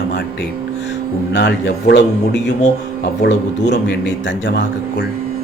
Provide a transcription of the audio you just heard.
மாட்டேன். உன்னால் எவ்வளவு முடியுமோ அவ்வளவு தூரம் என்னை தஞ்சமாக கொள்.